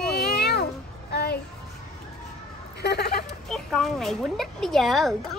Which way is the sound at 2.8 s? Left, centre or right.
Left.